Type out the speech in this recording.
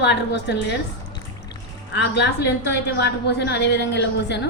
Water పోస్తాను leaders. ఆ గ్లాసులు ఎంతో అయితే వాటర్ పోసానో అదే విధంగా ఇలా పోసాను.